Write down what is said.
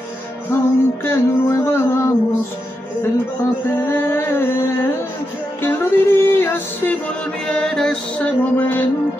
Aunque no hagamos el papel, ¿quién lo diría si volviera ese momento?